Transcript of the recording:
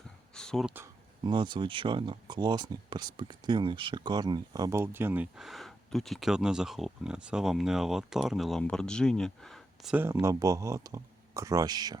Сорт надзвичайно класний, перспективний, шикарний, обалденний. Тут тільки одне захоплення. Це вам не Аватар, не Ламборджині. Це набагато краще.